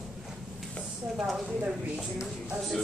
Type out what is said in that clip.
So that would be the reason of the